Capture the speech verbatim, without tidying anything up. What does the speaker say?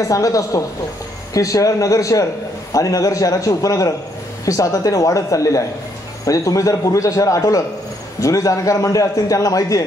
सांगत असतो की शहर, नगर शहर आणि नगर शहराची उपनगर ही सातत्याने वाढत चाललेली आहे. म्हणजे तुम्ही जर पूर्वीचं शहर आठवलं, जुनी जाणकार मंडळी असतील त्यांना माहिती आहे.